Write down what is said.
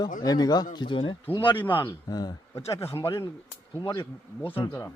애미가 기존에? 두 마리만. 예. 어차피 한 마리는 두 마리 못 살더라.